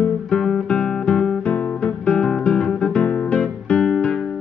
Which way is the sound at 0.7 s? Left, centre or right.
Centre.